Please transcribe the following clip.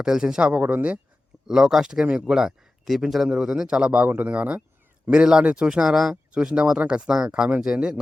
తెలిసిన షాప్ ఒకటి ఉంది, లో కాస్ట్కే మీకు కూడా తీపించడం జరుగుతుంది. చాలా బాగుంటుంది. కావున మీరు ఇలాంటివి చూసినారా? చూసింటే మాత్రం ఖచ్చితంగా కామెంట్ చేయండి.